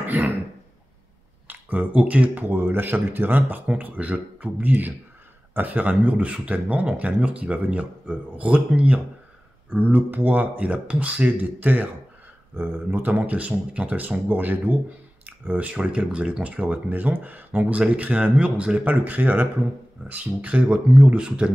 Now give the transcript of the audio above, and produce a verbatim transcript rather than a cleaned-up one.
Euh, ok pour euh, l'achat du terrain, par contre, je t'oblige à faire un mur de soutènement, donc un mur qui va venir euh, retenir le poids et la poussée des terres, euh, notamment qu'elles sont, quand elles sont gorgées d'eau, euh, sur lesquelles vous allez construire votre maison. Donc vous allez créer un mur, vous n'allez pas le créer à l'aplomb. Si vous créez votre mur de soutènement,